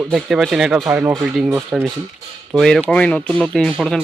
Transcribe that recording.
দেখতে পাচ্ছেন এটা 9.5 fit ring roaster machine. তো এরকমই নতুন নতুন ইনফরমেশন।